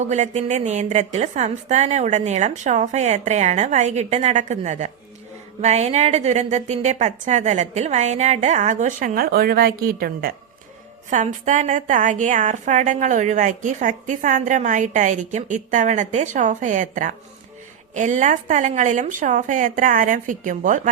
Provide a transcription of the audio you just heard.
ഗോകുലത്തിന്റെ നിയന്ത്രണത്തിൽ സംസ്ഥാന ഉടനീളം ശോഭയാത്രയാണ് വൈകിട്ട് നടക്കുന്നത്. വയനാട് ദുരന്തത്തിന്റെ പശ്ചാത്തലത്തിൽ വയനാട് ആഘോഷങ്ങൾ ഒഴിവാക്കിയിട്ടുണ്ട്. സംസ്ഥാനത്താകെ ആർഭാടങ്ങൾ ഒഴിവാക്കി ഭക്തിസാന്ദ്രമായിട്ടായിരിക്കും ഇത്തവണത്തെ ശോഭയാത്ര. എല്ലാ സ്ഥലങ്ങളിലും ശോഭയാത്ര ആരംഭിക്കുമ്പോൾ.